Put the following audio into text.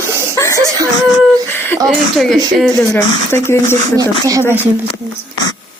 Czekaj, dobra, taki będzie Nie, to chyba się wytnie.